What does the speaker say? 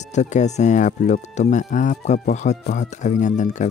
तो कैसे हैं आप लोग? तो मैं आपका बहुत बहुत अभिनंदन करता।